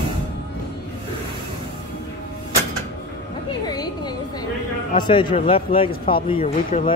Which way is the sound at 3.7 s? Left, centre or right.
Centre.